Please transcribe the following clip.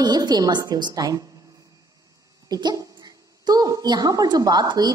ये फेमस थे उस टाइम। ठीक है, तो यहाँ पर जो बात हुई।